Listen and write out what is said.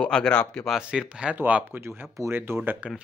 तो अगर आपके पास सिरप है तो आपको जो है पूरे 2 ढक्कन।